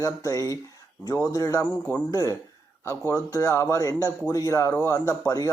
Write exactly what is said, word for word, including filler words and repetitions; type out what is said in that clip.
ஜோதிடரிடம் கொண்டு கொடுத்து அவர் என்ன கூறுகிறாரோ அந்த பரிகாரம்.